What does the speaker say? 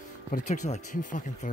But it took to like 2 fucking 30.